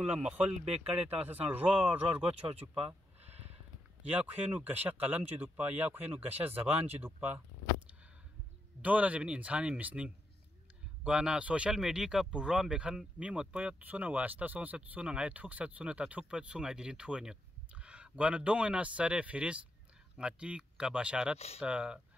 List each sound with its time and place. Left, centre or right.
0.0 s speech: centre
0.4 s speech: right
4.1 s speech: right
8.8 s speech: right
11.1 s speech: right
11.7 s a man's voice: centre